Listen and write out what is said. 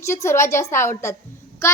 सर्वात जास्त आवडतात. का?